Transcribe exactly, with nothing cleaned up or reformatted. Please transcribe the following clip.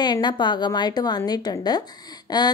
എണ്ണ പാകമായിട്ട് വന്നിട്ടുണ്ട്.